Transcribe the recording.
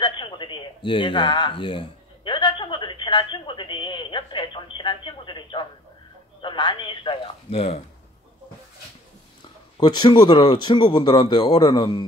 여자친구들이. 예, 제가 예, 예. 여자친구들이 친한 친구들이 옆에 좀 친한 친구들이 좀 많이 있어요. 네. 그 친구분들한테 올해는.